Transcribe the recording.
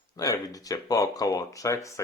No jak widzicie, po około 3